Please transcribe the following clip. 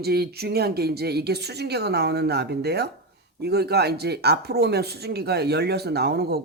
이제 중요한 게 이제 이게 수증기가 나오는 knob인데요. 이거가 이제 앞으로 오면 수증기가 열려서 나오는 거고.